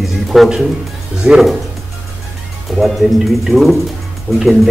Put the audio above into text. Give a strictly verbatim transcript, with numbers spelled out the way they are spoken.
Is equal to zero. What then do we do? We can